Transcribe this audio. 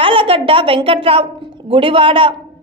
Yarlagadda Venkatrao, Gudivada.